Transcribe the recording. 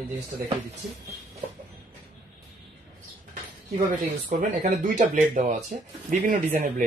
জিনিসটা দেখিয়ে দিচ্ছি কিভাবে এটা ইউজ করবেন। এখানে দুইটা ব্লেড দেওয়া আছে, বিভিন্ন ডিজাইনের ব্লেড।